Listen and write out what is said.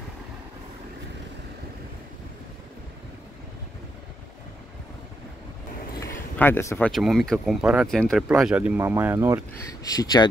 Haideți să facem o mică comparație între plaja din Mamaia Nord și cea